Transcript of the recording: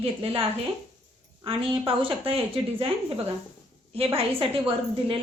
घेतलेला आहे आणि पाहू शकता ह्याची डिझाईन. हे बघा, हे बाहीसाठी वर्क दिलेलं.